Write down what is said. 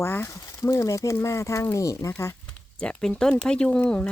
วามือแม่เพ่นมาทางนี้นะคะ จะเป็นต้นพะยุงนะ